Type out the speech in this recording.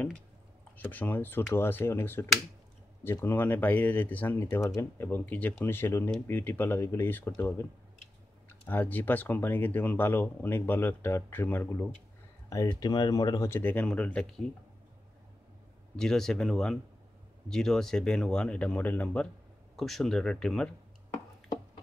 সবসময় ছোটো আছে, অনেক ছোটো, যে কোনোখানে বাইরে যেতে চান নিতে পারবেন এবং কি যে কোনো সেলুনে, বিউটি পার্লার এগুলো ইউজ করতে পারবেন। আর জিপাস কোম্পানি কিন্তু এখন ভালো, অনেক ভালো একটা ট্রিমারগুলো। আর এই ট্রিমারের মডেল হচ্ছে, দেখেন মডেলটা কি, 071 071, এটা মডেল নাম্বার। খুব সুন্দর একটা ট্রিমার।